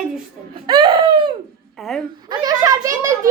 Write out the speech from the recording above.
Düştüm. Arkadaşlar benim de.